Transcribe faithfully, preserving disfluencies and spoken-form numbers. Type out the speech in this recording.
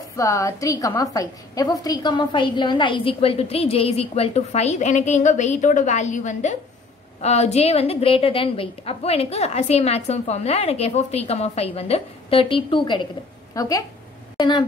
Three comma five. F of three comma ஃபைவ்ல வந்து i is equal to three, j is equal to five. எனக்கு எங்க வெயிட்டோட value வந்து J வந்து greater than wait. அப்போ எனக்கு சேம் மேக்ஸிமம் ஃபார்ம்ல எனக்கு f of three comma five வந்து தேர்ட்டி டூ கிடைக்குது. ஓகே, நான்.